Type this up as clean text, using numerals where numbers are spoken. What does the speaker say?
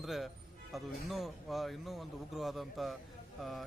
ಅಂದರೆ ಅದು ಇನ್ನೂ ಒಂದು ಉಗ್ರವಾದಂಥ.